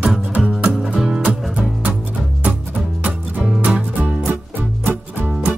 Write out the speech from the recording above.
(no speech)